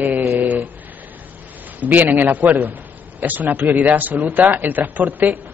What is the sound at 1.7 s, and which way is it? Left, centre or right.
Speech, right.